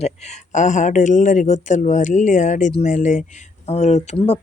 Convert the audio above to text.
ಆ ಹಾಡು ಎಲ್ಲರಿಗೂ ಗೊತ್ತಲ್ವ? ಅಲ್ಲಿ ಹಾಡಿದ ಮೇಲೆ ಅವರು ತುಂಬ.